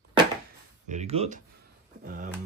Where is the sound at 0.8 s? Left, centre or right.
Right.